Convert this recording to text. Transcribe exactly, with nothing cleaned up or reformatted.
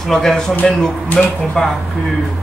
L'organisation mène le même combat que.